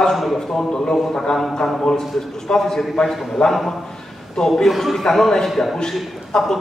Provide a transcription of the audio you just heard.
Γι' αυτόν τον λόγο τα κάνουμε όλες αυτές τις προσπάθειες, γιατί υπάρχει το μελάνωμα, το οποίο, όπως πιθανόν να έχετε ακούσει, από